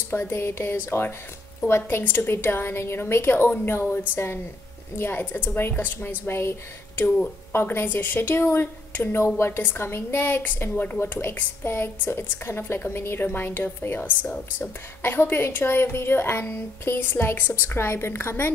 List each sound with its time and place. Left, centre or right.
0.1 s a woman's voice: left
7.5 s a woman's voice: left
15.0 s a woman's voice: left